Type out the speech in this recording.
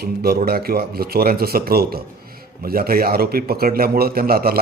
दरोडा किंवा चोरांचं सत्र होतं, म्हणजे आता हे आरोपी पकडल्यामुळं त्यांना आता.